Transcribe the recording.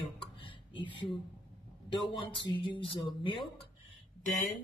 If you don't want to use milk, then.